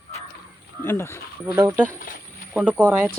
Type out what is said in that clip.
ഉണ്ടോ, ഇവിടോട്ട് കൊണ്ട് കുറേ.